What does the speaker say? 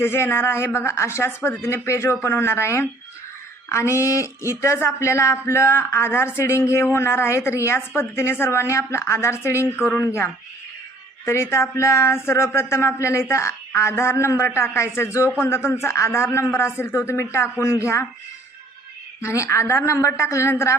येणार आहे. बघा, अशाच पद्धतीने पेज ओपन होणार आहे आणि इथंच आपल्याला आपलं आधार सीडिंग हे होणार आहे. तर याच पद्धतीने सर्वांनी आपलं आधार सीडिंग करून घ्या. तर इथं आपला सर्वप्रथम आपल्याला इथं आधार नंबर टाकायचा. जो कोणता तुमचा आधार नंबर असेल तो तुम्ही टाकून घ्या आणि आधार नंबर टाकल्यानंतर.